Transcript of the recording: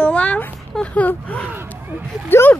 Dude.